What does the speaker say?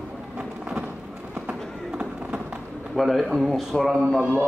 ولينصرن الله.